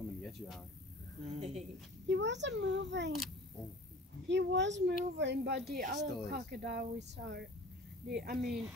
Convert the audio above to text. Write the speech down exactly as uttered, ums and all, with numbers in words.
Coming to get you, Alex. He wasn't moving. Oh. He was moving, but the other Still is. Crocodile we saw, the I mean.